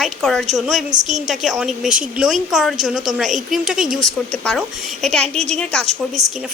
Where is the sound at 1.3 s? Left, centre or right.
Centre.